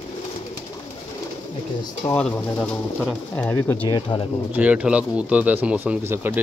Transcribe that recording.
اک استاد بندے دا کبوتر ہے وی، کوئی جیٹھ والا کبوتر۔ جیٹھ والا کبوتر تے اس موسم کسے کڈھے۔